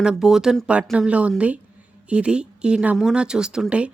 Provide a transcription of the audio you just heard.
మన బోధన్ పట్నంలో ఉంది. ఇది ఈ నమూనా చూస్తుంటే.